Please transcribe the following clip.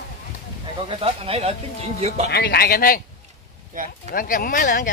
Này có cái Tết anh ấy đã tiến triển vượt bậc. Hai cái xài kìa anh Thiên. Lên kìa, máy lên kìa.